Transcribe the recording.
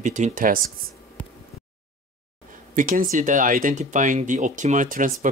between tasks. We can see that identifying the optimal transfer